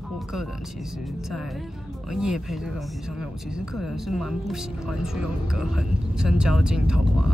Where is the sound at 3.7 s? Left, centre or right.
Centre.